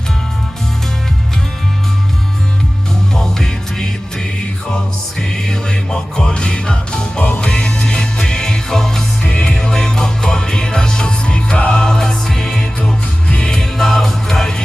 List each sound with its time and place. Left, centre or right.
3.2 s music: centre